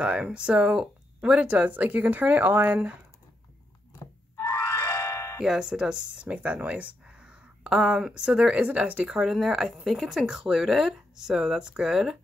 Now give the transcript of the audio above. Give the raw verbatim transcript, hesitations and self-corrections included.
Time. So what it does, like you can turn it on. Yes, it does make that noise. Um, so there is an S D card in there. I think it's included, so that's good.